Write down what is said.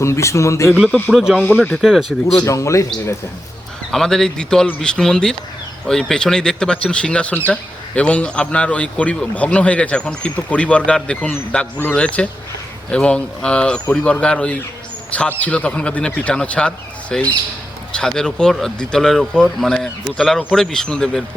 বিষ্ণু মন্দির। এগুলো তো পুরো জঙ্গলে ঢেকে গেছে দেখছি। পুরো জঙ্গলেই ঢেকে গেছে। হ্যাঁ। আমাদের এই দ্বিতল বিষ্ণু মন্দির, ওই পেছনেই দেখতে পাচ্ছেন সিংহাসনটা, এবং আপনার ওই কড়ি ভগ্ন হয়ে গেছে এখন, কিন্তু কড়িবর্গার দেখুন দাগগুলো রয়েছে, এবং কড়িবর্গার ওই ছাদ ছিল তখনকার দিনে পিটানো ছাদ, সেই ছাদের ওপর দ্বিতলের ওপর মানে দোতলার ওপরে বিষ্ণুদেবের।